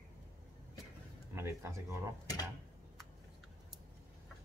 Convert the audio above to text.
Maliit lang siguro. Ayan.